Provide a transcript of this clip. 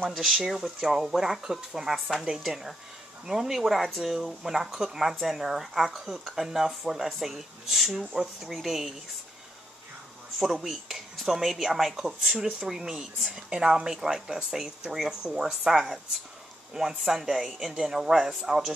Wanted to share with y'all what I cooked for my Sunday dinner. Normally what I do when I cook my dinner, I cook enough for, let's say, 2 or 3 days for the week. So maybe I might cook 2 to 3 meats, and I'll make, like, let's say 3 or 4 sides on Sunday, and then the rest I'll just